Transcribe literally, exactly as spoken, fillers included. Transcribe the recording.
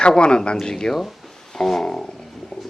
사고하는 방식이요. 어.